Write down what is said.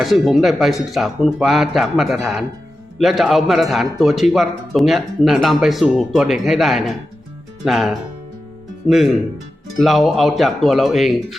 ซึ่งผมได้ไปศึกษาค้นคว้าจากมาตรฐาน และจะเอามาตรฐานตัวชี้วัดตรงนี้นะนำไปสู่ตัวเด็กให้ได้เนี่ย นะ หนึ่งเราเอาจากตัวเราเอง